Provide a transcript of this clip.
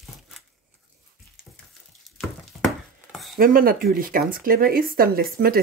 Wenn man natürlich ganz clever ist, dann lässt man